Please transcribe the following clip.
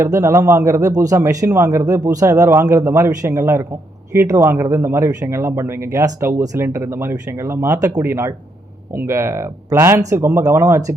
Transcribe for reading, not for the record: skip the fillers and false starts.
நிலம் வாங்குறது, புதுசாக மெஷின் வாங்குறது, புதுசாக ஏதாவது வாங்குறது, இந்த மாதிரி விஷயங்கள்லாம் இருக்கும். ஹீட்ரு வாங்குறது, இந்த மாதிரி விஷயங்கள்லாம் பண்ணுவீங்க. Gas stove, cylinder, இந்த மாதிரி விஷயங்கள்லாம் மாற்றக்கூடிய நாள். உங்கள் பிளான்ஸு ரொம்ப கவனமாக வச்சு.